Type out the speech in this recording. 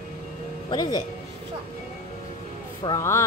What is it? Frog.